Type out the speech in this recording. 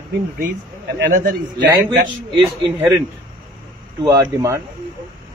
Been raised and another is Language is inherent to our demand.